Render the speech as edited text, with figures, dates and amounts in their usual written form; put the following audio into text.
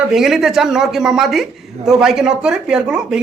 ভেঙে নিতে চান নর কিংবা মাদি, তো ভাইকে নক করে পেয়ারগুলো ভেঙে।